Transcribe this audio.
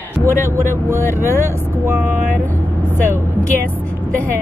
What up, what up, what up, squad? So guess the heck.